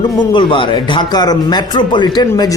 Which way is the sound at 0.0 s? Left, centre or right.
Centre.